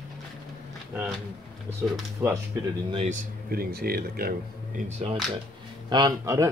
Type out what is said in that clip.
Sort of flush fitted in these fittings here that go inside that. I don't